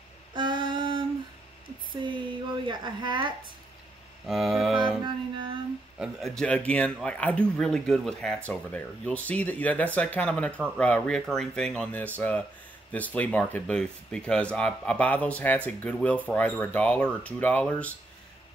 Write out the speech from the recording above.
Let's see what we got. A hat for $5.99. Again, like I do really good with hats over there. You'll see that that's that kind of an reoccurring thing on this flea market booth, because I buy those hats at Goodwill for either $1 or $2.